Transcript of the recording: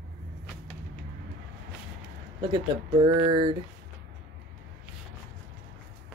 Look at the bird.